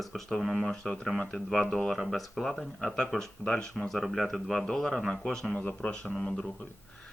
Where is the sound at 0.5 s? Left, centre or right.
Centre.